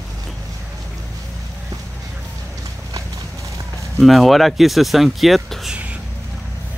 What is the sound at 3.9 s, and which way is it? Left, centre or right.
Speech, centre.